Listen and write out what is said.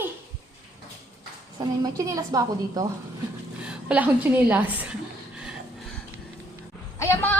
Sana may chinilas ba ako dito? Wala akong chinilas. Ayan mga